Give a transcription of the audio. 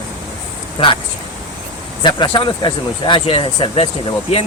W trakcie. Zapraszamy w każdym bądź razie serdecznie do Łopienna.